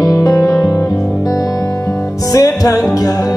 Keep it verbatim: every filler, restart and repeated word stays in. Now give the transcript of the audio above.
Ser tankar.